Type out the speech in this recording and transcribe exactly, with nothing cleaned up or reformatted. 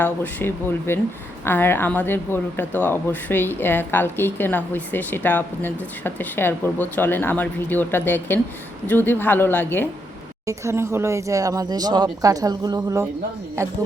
অবশ্যই বলবেন। আর আমাদের গরুটা তো অবশ্যই কালকেই কেনা হয়েছে, সেটা আপনাদের সাথে শেয়ার করব। চলেন আমার ভিডিওটা দেখেন, যদি ভালো লাগে। এখানে হলো এই যে আমাদের সব কাঁঠালগুলো হলো একদম।